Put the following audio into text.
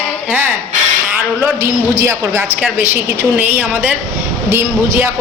হ্যাঁ, আর হলো ডিম ভুজিয়া করবে। আজকে আর বেশি কিছু নেই আমাদের, ডিম ভুজিয়া।